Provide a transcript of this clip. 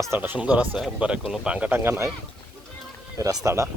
রাস্তাটা সুন্দর আছে, একবারে কোনো ভাঙ্গা টাঙ্গা নাই এই রাস্তাটা।